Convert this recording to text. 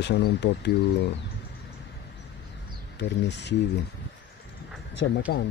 Sono un po' più permissivi. Insomma, cambia.